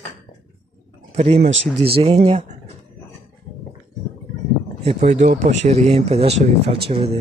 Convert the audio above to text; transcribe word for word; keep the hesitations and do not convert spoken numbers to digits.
Prima si disegna e poi dopo si riempie. Adesso vi faccio vedere.